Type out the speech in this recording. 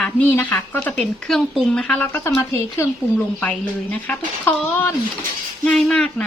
นี่นะคะ ก็จะเป็นเครื่องปรุงนะคะ เราก็จะมาเทเครื่องปรุงลงไปเลยนะคะ ทุกคน ง่ายมากนะ